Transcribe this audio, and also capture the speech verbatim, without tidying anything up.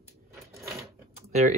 There